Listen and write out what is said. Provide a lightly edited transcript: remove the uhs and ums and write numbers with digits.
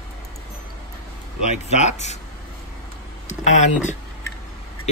Like that. And